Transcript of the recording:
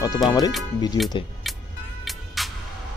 অথবা আমার এই ভিডিওতে।